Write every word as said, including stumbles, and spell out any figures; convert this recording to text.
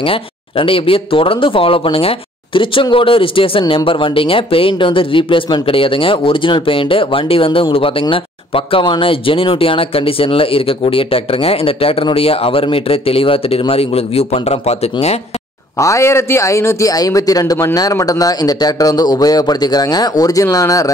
ரெண்டையும் எப்படியே தொடர்ந்து ஃபாலோ பண்ணுங்க. திருச்செங்கோடு ரிஜிஸ்ட்ரேஷன் நம்பர் வண்டிங்க. பெயிண்ட் வந்து ரீப்ளேஸ்மெண்ட் கிடையாதுங்க, ஒரிஜினல் பெயிண்ட். வண்டி வந்து உங்களுக்கு பார்த்தீங்கன்னா பக்கவான ஜெனினூட்டியான கண்டிஷனில் இருக்கக்கூடிய டிராக்டருங்க. இந்த டிராக்டருடைய அவர் மீட்டரை தெளிவாக தெரியுற மாதிரி உங்களுக்கு வியூ பண்ணுறேன், பார்த்துக்குங்க. ஆயிரத்தி ஐநூற்றி ஐம்பத்தி ரெண்டு மணி நேரம் மட்டும்தான் இந்த டிராக்டர் வந்து உபயோகப்படுத்திக்கிறாங்க. ஒரிஜினலான.